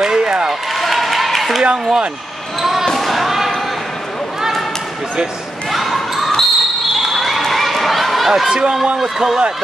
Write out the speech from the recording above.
Way out. 3 on 1. Who's this? 2 on 1 with Colette.